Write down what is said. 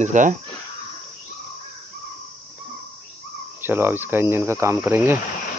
इसका है। चलो अब इसका इंजन का काम करेंगे।